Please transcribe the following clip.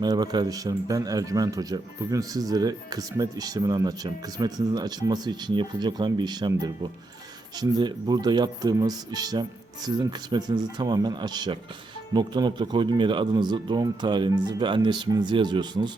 Merhaba kardeşlerim, ben Ercüment Hoca. Bugün sizlere kısmet işlemini anlatacağım. Kısmetinizin açılması için yapılacak olan bir işlemdir bu. Şimdi burada yaptığımız işlem sizin kısmetinizi tamamen açacak. Nokta nokta koyduğum yere adınızı, doğum tarihinizi ve anne isminizi yazıyorsunuz.